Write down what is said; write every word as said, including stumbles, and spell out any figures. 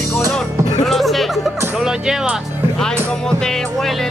Color, no lo sé, no lo llevas. Ay, cómo te huele.